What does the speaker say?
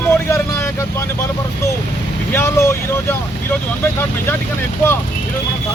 మోడీ గారి నాయకత్వాన్ని బలపరుస్తూ బీహార్లో ఈరోజు 1/3 మెజార్టీ కన్నా ఎక్కువ ఈరోజు మనం.